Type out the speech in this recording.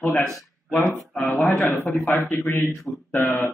Hold at 145 degree to the